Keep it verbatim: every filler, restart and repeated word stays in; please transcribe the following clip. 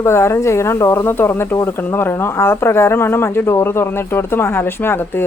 ഉപകാരം ചെയ്യണം, ഡോറൊന്ന് തുറന്നിട്ട് കൊടുക്കണം എന്ന് പറയണു. ആ പ്രകാരമാണ് മഞ്ജു ഡോറ് തുറന്നിട്ട് കൊടുത്ത് മഹാലക്ഷ്മി അകത്ത്.